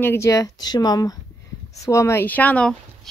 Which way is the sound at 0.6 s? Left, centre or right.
Left.